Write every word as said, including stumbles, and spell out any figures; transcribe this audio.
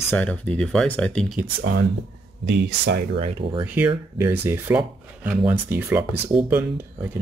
Side of the device, I think it's on the side right over here. There is a flap, and once the flap is opened, I can